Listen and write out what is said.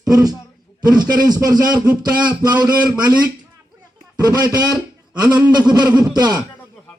পুরস্কারের স্পন্সর গুপ্তা প্লাউডের মালিক প্রোপাইটার আনন্দ কুমার গুপ্তা।